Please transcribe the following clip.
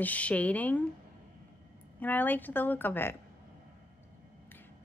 The shading, and I liked the look of it.